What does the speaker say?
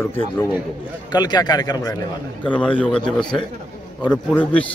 के लोगों को भी। कल क्या कार्यक्रम रहने वाला है? कल हमारा योगा दिवस है और पूरे विश्व।